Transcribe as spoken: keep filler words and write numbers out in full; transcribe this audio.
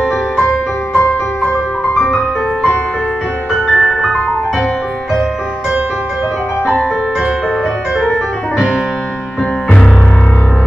(no speech)